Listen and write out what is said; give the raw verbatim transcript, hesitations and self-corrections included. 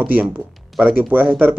Tiempo, para que puedas estar.